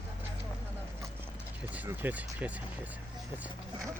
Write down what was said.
Keçin, keçin, keçin, keçin, keçin.